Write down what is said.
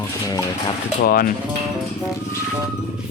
โอเคครับทุกคน